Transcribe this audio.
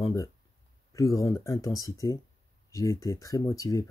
Plus grande intensité. J'ai été très motivé.